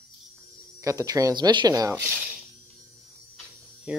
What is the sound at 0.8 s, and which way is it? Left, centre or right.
Speech, right.